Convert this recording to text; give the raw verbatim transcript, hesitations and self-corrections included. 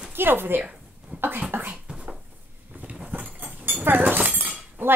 Get over there. Okay, okay. First,